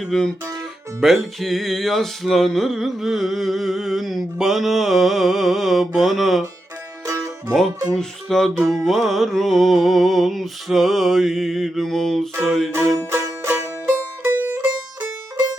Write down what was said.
Belki yaslanırdın bana, bana. Mahpusta duvar olsaydım, olsaydım.